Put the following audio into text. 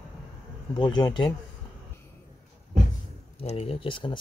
Ball joint in. There we go, just gonna